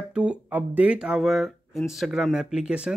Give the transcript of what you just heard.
To update our Instagram application.